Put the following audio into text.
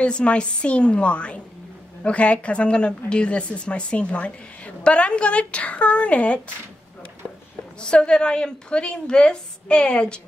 Is my seam line, okay, because I'm going to do this as my seam line, but I'm going to turn it so that I am putting this edge.